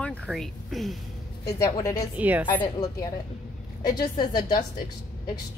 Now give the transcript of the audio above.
Concrete. Is that what it is? Yes. I didn't look at it. It just says a dust.